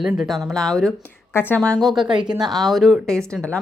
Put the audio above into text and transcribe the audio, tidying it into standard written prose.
ഉണ്ട് കേട്ടോ. നമ്മൾ ആ ഒരു കച്ചമാങ്കോ ഒക്കെ കഴിക്കുന്ന ആ ഒരു ടേസ്റ്റ് ഉണ്ടല്ലോ.